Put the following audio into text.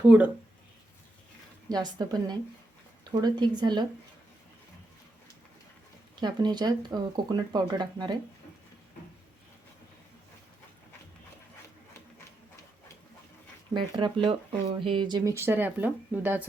थोडं, जास्त पण नाही, थोडं थिक झालं की आपण ह्याच्यात कोकोनट पावडर टाकणार आहे. बॅटर आपलं हे जे मिक्सचर आहे आपलं दुधाचं.